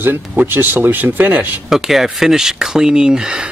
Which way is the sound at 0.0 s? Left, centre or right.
Right.